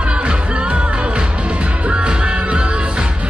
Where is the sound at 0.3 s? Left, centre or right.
Right.